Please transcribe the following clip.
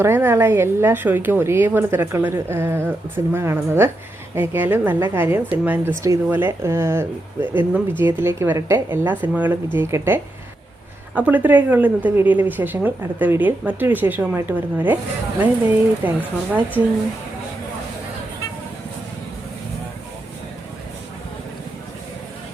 കുറേ നാളായി എല്ലാ ഷോയ്ക്കും ഒരേപോലെ തിരക്കുള്ളൊരു സിനിമ കാണുന്നത്. ഏതായാലും നല്ല കാര്യം. സിനിമ ഇൻഡസ്ട്രി ഇതുപോലെ എന്നും വിജയത്തിലേക്ക് വരട്ടെ, എല്ലാ സിനിമകളും വിജയിക്കട്ടെ. അപ്പോൾ ഇത്രയൊക്കെയുള്ള ഇന്നത്തെ വീഡിയോയിലെ വിശേഷങ്ങൾ. അടുത്ത വീഡിയോയിൽ മറ്റൊരു വിശേഷവുമായിട്ട് വരുന്നവരെ bye bye. Thanks for watching.